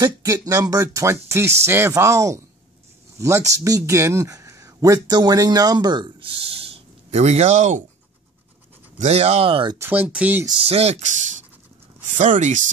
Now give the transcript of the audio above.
Ticket number 27. Let's begin with the winning numbers. Here we go. They are 26, 36.